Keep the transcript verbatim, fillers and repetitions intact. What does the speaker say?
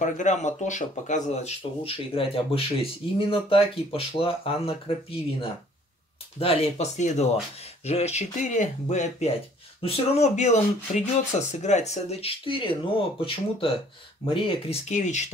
Программа Тоша показывает, что лучше играть а бэ шесть. Именно так и пошла Анна Крапивина. Далее последовало жэ четыре, бэ пять. Но все равно белым придется сыграть цэ дэ четыре, но почему-то Мария Крискевич